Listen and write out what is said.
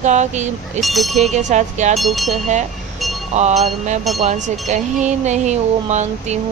कि इस दुखिए के साथ क्या दुख है, और मैं भगवान से कहीं नहीं वो मांगती हूँ।